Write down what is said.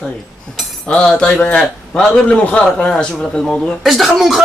طيب. طيب، ما قرب لي منخارك أنا أشوف لك الموضوع. إيش دخل منخارك؟